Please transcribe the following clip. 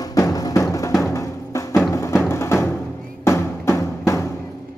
(no speech)